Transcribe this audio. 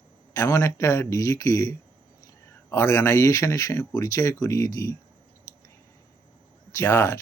এমন একটা ডিজিকে অর্গানাইজেশনের সঙ্গে পরিচয় করিয়ে দিই, যার।